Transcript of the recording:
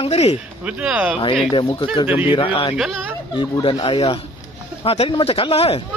Tadi. Benar. Ha, ini dia muka kegembiraan ibu dan ayah. Ha, tadi macam kalah eh.